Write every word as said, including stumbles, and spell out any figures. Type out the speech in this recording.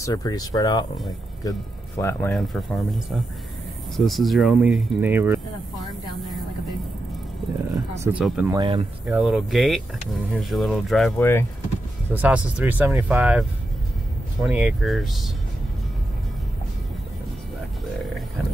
They're pretty spread out, like good flat land for farming and stuff. So this is your only neighbor. There's a farm down there, like a big Yeah, so it's open land. You got a little gate, and here's your little driveway. So this house is three seventy-five, twenty acres. It's back there, kind of.